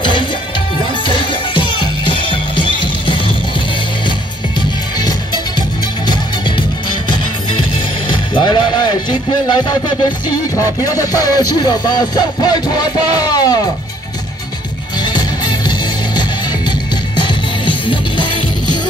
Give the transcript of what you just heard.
来来来，今天来到这边记忆卡，不要再带回去了，马上拍出来吧！